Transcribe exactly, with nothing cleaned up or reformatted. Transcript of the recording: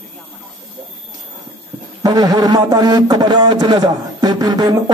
Penghormatan kepada jenazah dipimpin.